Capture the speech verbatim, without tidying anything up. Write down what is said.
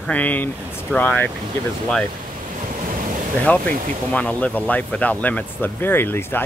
Train and strive and give his life to helping people want to live a life without limits. The very least I